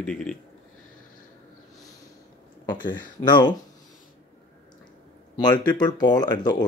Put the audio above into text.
Degree. Okay, now multiple pole at the